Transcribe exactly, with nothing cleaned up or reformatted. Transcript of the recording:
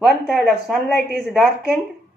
One third of sunlight is darkened.